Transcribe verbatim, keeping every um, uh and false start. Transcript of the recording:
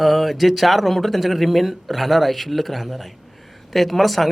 जे चार प्रमोटर त्यांच्याकडे रिमेन राहणार आहे, शिल्लक राहणार आहे. ते मला सांग.